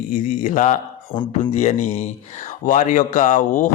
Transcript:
ఇది ఇలా ఉంటుంది అని వారి యొక్క ఊహ.